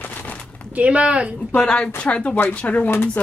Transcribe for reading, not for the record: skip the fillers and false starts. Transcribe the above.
Game on. But I've tried the white cheddar ones.